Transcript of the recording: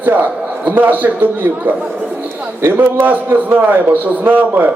В наших домівках. І ми, власне, знаємо, що з нами.